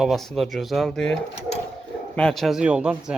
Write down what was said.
Havası da gözəldir. Mərkəzi yoldan.